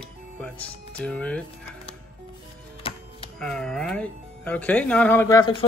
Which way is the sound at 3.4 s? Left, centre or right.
Centre.